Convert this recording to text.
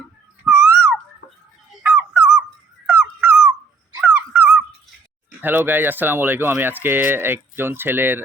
Hello guys, আসসালামু আলাইকুম। আমি আজকে একজন ছেলের